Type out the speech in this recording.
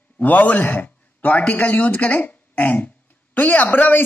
Vowel है, तो article use करें एन। तो ये अब्राहम।